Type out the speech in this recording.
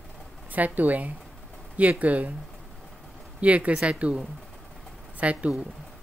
Satu eh. Ya ke? Ya ke satu? Satu.